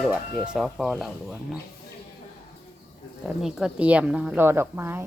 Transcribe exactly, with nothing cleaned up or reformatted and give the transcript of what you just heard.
รวจอยู่สพเหล่าหลวงเนาะ ตอนนี้ก็เตรียมเนาะรอดอกไม้